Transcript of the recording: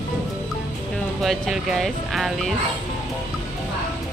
Tuh bocil guys, alis.